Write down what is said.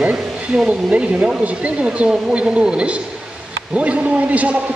409 wel, dus ik denk dat het Roy van Doorn is. Roy van Doorn die zal op de